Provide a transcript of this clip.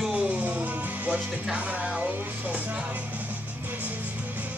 You watch the camera always or no?